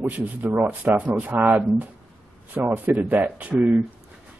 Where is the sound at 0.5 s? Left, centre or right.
Right.